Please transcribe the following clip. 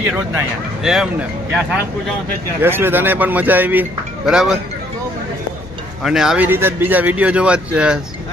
રોજના અહીંયા. એમ ને? ત્યાં સાળંગપુર જવાનું છે. યશવી, તને પણ મજા આવી, બરાબર? અને આવી રીતે જ બીજા વિડીયો જોવા.